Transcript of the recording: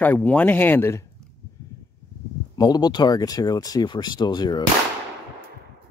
Try one-handed, multiple targets here. Let's see if we're still zero.